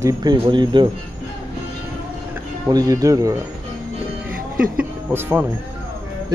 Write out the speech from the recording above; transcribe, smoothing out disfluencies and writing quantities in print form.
DP, what do you do? What did you do to it? What's funny?